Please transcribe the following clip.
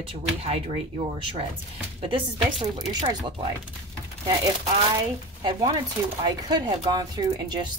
To rehydrate your shreds. But this is basically what your shreds look like. Now, if I had wanted to, I could have gone through and just